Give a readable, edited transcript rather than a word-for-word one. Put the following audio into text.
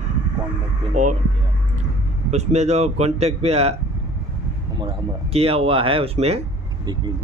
और उसमें जो कॉन्टेक्ट पे किया हुआ है उसमें।